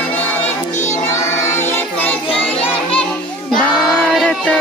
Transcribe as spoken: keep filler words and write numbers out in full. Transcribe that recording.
Bharat.